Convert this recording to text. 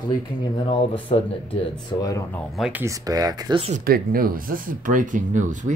Leaking, and then all of a sudden it did, so I don't know. Mikey's back. This is big news. This is breaking news. We